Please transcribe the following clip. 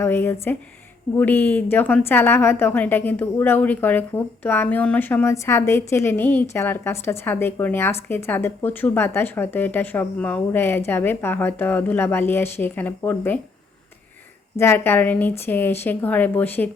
হয়ে গেছে। গুড়ি যখন চালা হয় তখন এটা কিন্তু উড়াউড়ি করে খুব। তো আমি অন্য সময় ছাদে চেলে নিই, চালার কাজটা ছাদে করে নিই। আজকে ছাদে প্রচুর বাতাস, হয়তো এটা সব উড়ে যাবে বা হয়তো ধুলাবালি এসে এখানে পড়বে, যার কারণে নিচে এসে ঘরে বসে।